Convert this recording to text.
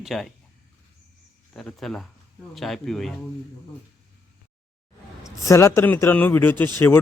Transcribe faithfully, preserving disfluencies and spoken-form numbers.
चाय. तर चला, चाय पिऊया. चला तर मित्रांनो, व्हिडिओचं शेवट.